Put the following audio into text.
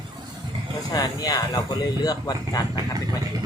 เพราะฉะนั้นเนี่ยเราก็เลยเลือกวันจันทร์นะคะเป็นวันหยุด